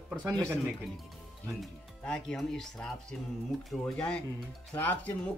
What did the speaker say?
प्रसन्न करने के लिए। हाँ जी। ताकि हम इस श्राप से मुक्त हो जाएं। श्राप से मुक्त।